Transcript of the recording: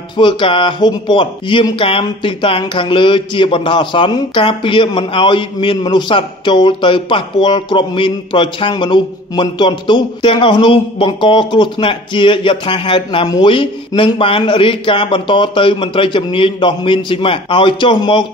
ធ្វើការហ៊ុមព័ទ្ធយាមកាមទីតាំងខាងលើជាបណ្ដោះអាសន្ន ការពារមិនឲ្យមានមនុស្សសត្វចូលទៅប៉ះពាល់គ្រាប់មីនប្រឆាំងមនុស្សមិនទាន់ផ្ទុះទាំងអស់នោះបង្កគ្រោះថ្នាក់ជាយថាហេតុណាមួយ និងបានរាយការណ៍បន្តទៅមន្ត្រីជំនាញដោះមីនស៊ីម៉ាក់ឲ្យចុះមក។